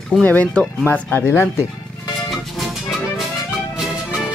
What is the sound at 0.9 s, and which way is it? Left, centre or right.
Speech, left.